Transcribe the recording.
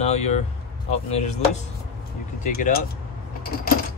Now your alternator is loose. You can take it out.